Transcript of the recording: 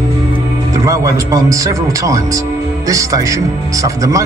The railway was bombed several times. This station suffered the most.